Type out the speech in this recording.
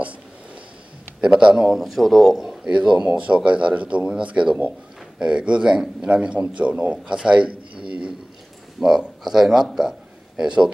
ます。でまた後ほど映像も紹介されると思いますけれども、偶然南本町の火災のあった商店。